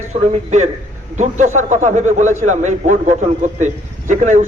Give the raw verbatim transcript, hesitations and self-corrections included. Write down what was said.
শ্রমিকদের দুর্দশার কথা ভেবে বলেছিলাম এই বোর্ড গঠন করতে, যেখানে।